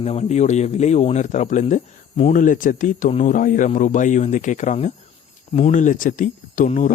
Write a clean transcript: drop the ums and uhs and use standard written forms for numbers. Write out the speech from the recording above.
இந்த வண்டியுடைய விலை ஓனர் தரப்புலேருந்து 3,90,000 ரூபாய் வந்து கேட்குறாங்க. 3,90,000.